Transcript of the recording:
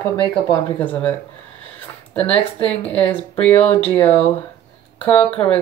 Put makeup on because of it. The next thing is Briogeo Curl